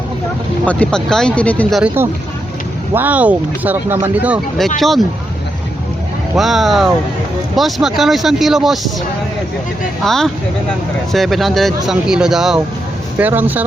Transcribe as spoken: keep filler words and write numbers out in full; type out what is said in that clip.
Pati pagkain tinitinda rito. Wow, sarap naman dito. Lechon. Wow. Boss, magkano isang kilo, boss? Ah? seven hundred isang kilo daw. Pero ang sarap.